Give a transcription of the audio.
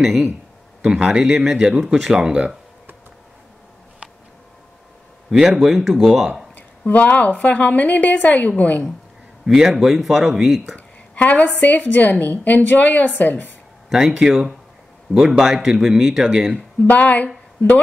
नहीं, तुम्हारे लिए मैं जरूर कुछ लाऊंगा। We are going to Goa. Wow, for how many days are you going? We are going for a week. Have a safe journey. Enjoy yourself. Thank you. Goodbye till we meet again. Bye. Don't